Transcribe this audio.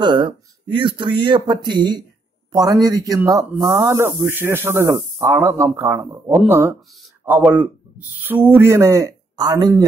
ഈ സ്ത്രീയെ പറ്റി പറഞ്ഞിരിക്കുന്ന നാല് വിശേഷതകൾ ആണ് നാം കാണുന്നത്. ഒന്ന്, അവൾ സൂര്യനെ അണിഞ്ഞ.